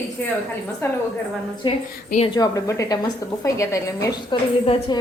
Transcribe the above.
છે, હવે ખાલી મસાલો વઘારવાનો છે. અહીંયા જો આપણે બટેટા મસ્ત બફાઈ ગયા હતા એટલે મેશ કરી લીધા છે.